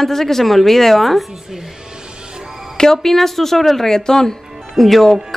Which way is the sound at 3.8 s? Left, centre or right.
Centre.